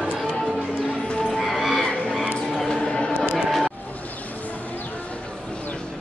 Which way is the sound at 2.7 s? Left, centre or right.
Centre.